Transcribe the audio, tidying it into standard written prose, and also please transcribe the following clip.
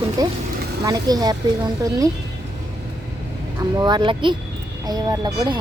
ఉంటే మనకి హ్యాపీగా ఉంటుంది, అమ్మవార్లకి అయ్యవార్లకు కూడా.